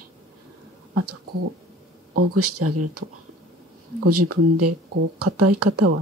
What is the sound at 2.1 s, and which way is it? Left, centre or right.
Speech, right.